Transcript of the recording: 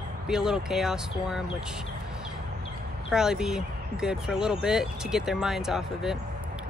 Be a little chaos for them, which probably be good for a little bit to get their minds off of it.